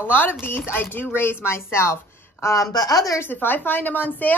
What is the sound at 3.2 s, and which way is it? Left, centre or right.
Speech, left.